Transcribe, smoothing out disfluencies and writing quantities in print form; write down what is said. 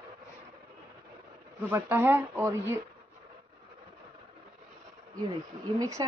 दुपट्टा है। और ये देखिए, ये मिक्स।